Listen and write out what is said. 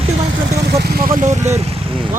21 21 కొట్టిన మగవాళ్ళు ఎవరు లేరు.